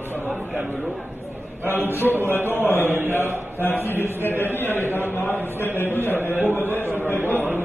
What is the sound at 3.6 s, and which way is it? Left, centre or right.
Speech, left.